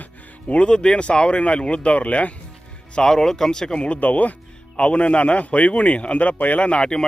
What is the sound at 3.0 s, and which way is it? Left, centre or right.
Speech, centre.